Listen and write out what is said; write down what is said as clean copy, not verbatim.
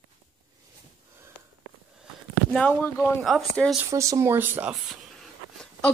Now we're going upstairs for some more stuff.